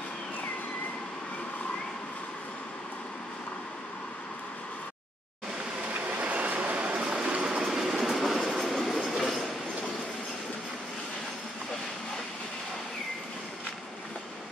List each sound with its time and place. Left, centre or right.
5.9 s train: right
7.6 s train: centre